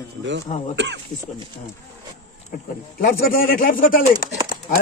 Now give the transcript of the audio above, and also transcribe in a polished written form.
Okay, తీసుకోండి, పట్టుకోండి. Claps కొట్టాలి, క్లాప్స్ కొట్టాలి.